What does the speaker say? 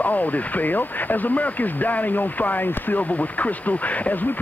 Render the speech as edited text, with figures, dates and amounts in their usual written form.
All that fail, as America is dining on fine silver with crystal, as we